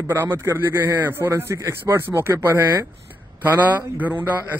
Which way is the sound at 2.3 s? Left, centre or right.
Right.